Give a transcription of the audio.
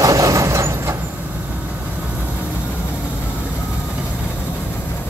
(no speech)